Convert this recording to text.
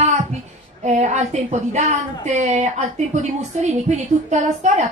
Al tempo di Dante, al tempo di Mussolini, quindi tutta la storia.